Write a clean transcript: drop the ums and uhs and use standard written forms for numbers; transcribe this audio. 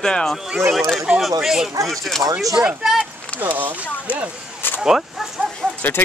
Down. Wait, what, his guitar and shit? You like that? Nuh-uh. Yes. What? They're taking.